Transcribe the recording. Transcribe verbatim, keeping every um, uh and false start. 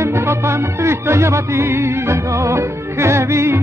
Tan triste y abatido que vi.